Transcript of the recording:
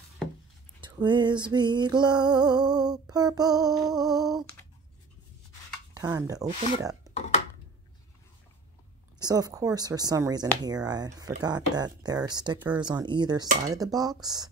TWSBI Glow Purple. Time to open it up. So of course, for some reason here, I forgot that there are stickers on either side of the box.